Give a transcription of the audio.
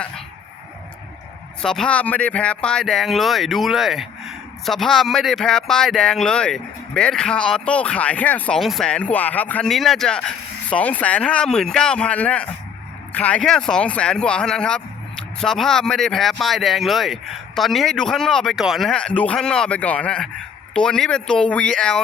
สภาพไม่ได้แพ้ป้ายแดงเลยดูเลย สภาพไม่ได้แพ้ป้ายแดงเลยเบสคาร์ออโต้ขายแค่ 200,000 กว่าครับ คันนี้น่าจะ 259,000ฮะ ขายแค่ 200,000 กว่าเท่านั้นครับ สภาพไม่ได้แพ้ป้ายแดงเลย ตอนนี้ให้ดูข้างนอกไปก่อนนะฮะ ดูข้างนอกไปก่อนฮะ ตัวนี้เป็นตัว VL.